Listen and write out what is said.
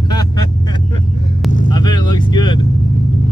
I bet it looks good.